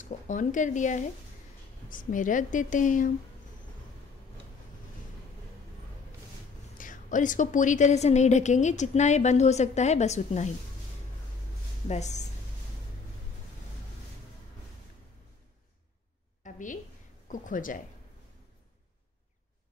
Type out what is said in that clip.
इसको ऑन कर दिया है, इसमें रख देते हैं हम और इसको पूरी तरह से नहीं ढकेंगे, जितना ये बंद हो सकता है बस उतना ही। बस अब ये कुक हो जाए।